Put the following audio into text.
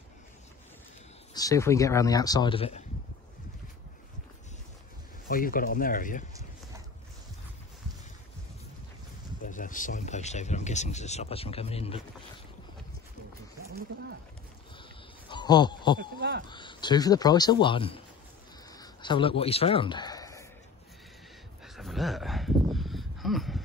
See if we can get around the outside of it. Oh, you've got it on there, have you? There's a signpost over there, I'm guessing to stop us from coming in, but... Look at that. Oh, look at that. Two for the price of one. Let's have a look what he's found. Let's have a look.